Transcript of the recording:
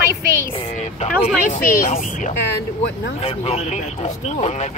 My face. How's my face? And what knocks me out about this dog.